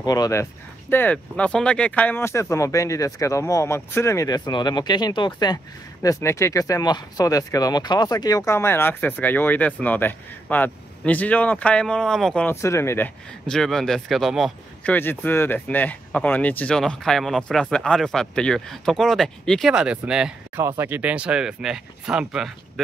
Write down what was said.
ころです。で、そんだけ買い物施設も便利ですけども、鶴見ですので、もう京浜東北線ですね、京急線もそうですけども、川崎横浜へのアクセスが容易ですので、日常の買い物はもうこの鶴見で十分ですけども、休日ですね、この日常の買い物プラスアルファっていうところで行けばですね、川崎電車でですね、3分。